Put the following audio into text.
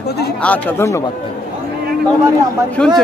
আচ্ছা, ধন্যবাদ। শুনছেন।